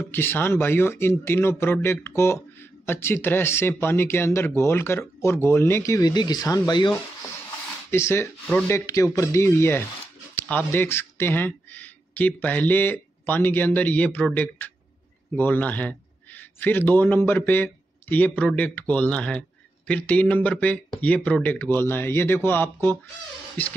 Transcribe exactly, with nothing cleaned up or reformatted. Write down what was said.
किसान भाइयों, इन तीनों प्रोडक्ट को अच्छी तरह से पानी के अंदर घोल कर, और घोलने की विधि किसान भाइयों इस प्रोडक्ट के ऊपर दी हुई है। आप देख सकते हैं कि पहले पानी के अंदर ये प्रोडक्ट घोलना है, फिर दो नंबर पे ये प्रोडक्ट घोलना है, फिर तीन नंबर पे ये प्रोडक्ट घोलना है। ये देखो आपको इसके।